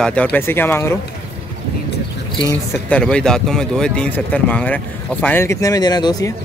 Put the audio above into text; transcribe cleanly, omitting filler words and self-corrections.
आते हैं। और पैसे क्या मांग रहे हो? 370। भाई दांतों में दो है, 370 मांग रहे हैं। और फाइनल कितने में देना है दोस्त ये?